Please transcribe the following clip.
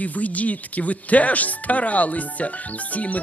І ви, дітки, ви теж старалися. Всі ми.